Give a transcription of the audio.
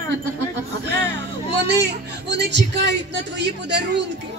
Вони чекають на твої подарунки.